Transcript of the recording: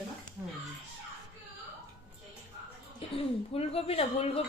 ফুলকপি না, ফুলকপি।